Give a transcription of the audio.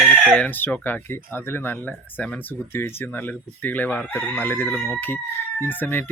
Parent സ്റ്റോക്കാക്കി അതിൽ നല്ല semens കുത്തിവെച്ച് നല്ലൊരു കുട്ടികളെ വാർത്തെടുത്ത് നല്ല രീതിയിൽ നോക്കി ഇൻസെമിനേറ്റ്.